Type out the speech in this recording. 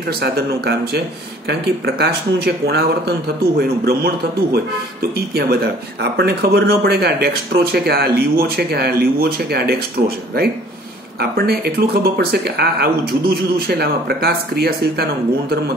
સાધનનું કામ છે, કારણ કે પ્રકાશનું જે કોણાવર્તન થતું હોય, એનું ભ્રમણ થતું હોય, તો એ ત્યાં બતાવે. આપણને ખબર ન પડે કે આ ડેક્સ્ટ્રો છે કે આ લીવો છે કે આ લીવો છે કે આ ડેક્સ્ટ્રો છે, રાઈટ? આપણને એટલું ખબર પડશે કે આ આવું જુદું જુદું છે, એટલે આમાં પ્રકાશ ક્રિયાશીલતાનો ગુણધર્મ.